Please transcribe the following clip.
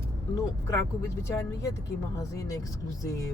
Ну, в Кракові, звичайно, є такі магазини ексклюзив.